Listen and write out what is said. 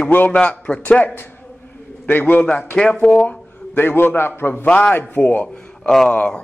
Will not protect. They will not care for. They will not provide for.